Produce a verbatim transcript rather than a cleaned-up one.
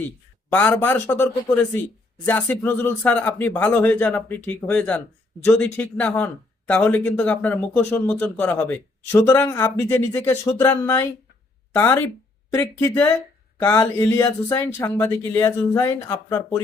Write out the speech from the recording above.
বারবার সতর্ক করেছি যে আসিফ নজরুল স্যার, আপনি ভালো হয়ে যান, আপনি ঠিক হয়ে যান, যদি ঠিক না হন তাহলে কিন্তু আপনার মুখোশ উন্মোচন করা হবে। সুতরাং আপনি যে নিজেকে শুধরান নাই, তারই প্রেক্ষিতে কাল ইলিয়াস হুসাইন, সাংবাদিক ইলিয়াস হুসাইন আপনার।